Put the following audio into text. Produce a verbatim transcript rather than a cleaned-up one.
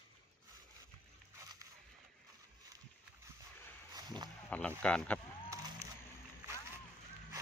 อลังการครับ